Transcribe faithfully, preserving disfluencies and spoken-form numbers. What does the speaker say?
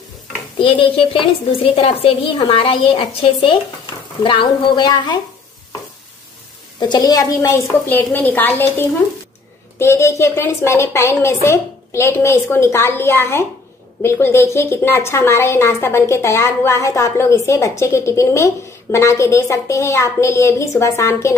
तो ये देखिए फ्रेंड्स, दूसरी तरफ से भी हमारा ये अच्छे से ब्राउन हो गया है। तो चलिए अभी मैं इसको प्लेट में निकाल लेती हूँ। तो ये देखिए फ्रेंड्स, मैंने पैन में से प्लेट में इसको निकाल लिया है। बिल्कुल देखिए कितना अच्छा हमारा ये नाश्ता बनके तैयार हुआ है। तो आप लोग इसे बच्चे के टिफिन में बना के दे सकते हैं या अपने लिए भी सुबह शाम के।